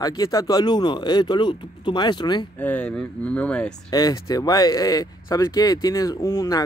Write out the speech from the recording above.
Aquí está tu alumno, tu maestro, ¿no? É, meu mestre. Vai, ¿sabes qué? Tienes una